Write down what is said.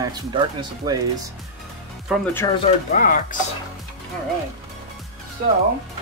From Darkness Ablaze from the Charizard box. Alright, so.